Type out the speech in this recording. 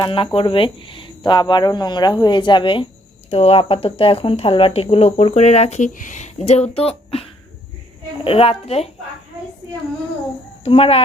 রান্না করবে, তো আবারও নোংরা হয়ে যাবে। তো আপাতত এখন থালবাটিগুলো উপর করে রাখি, যেহেতু রাত্রে তোমার।